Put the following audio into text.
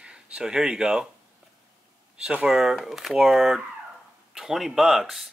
So here you go. So for 20 bucks,